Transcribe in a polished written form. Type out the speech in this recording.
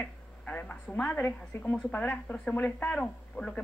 Además, su madre, así como su padrastro, se molestaron por lo que